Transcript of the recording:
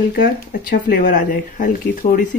हल्का अच्छा फ्लेवर आ जाए, हल्की थोड़ी सी।